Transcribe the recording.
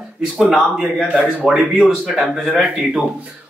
इसको नाम दिया गया that is body B और इसका टेम्परेचर है T2।